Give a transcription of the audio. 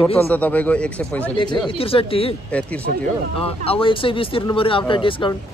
Total त तपाईँको 165 थियो। 163। ए, 63 हो। अब 120 तिर्नु पऱ्यो आफ्टर डिस्काउन्ट।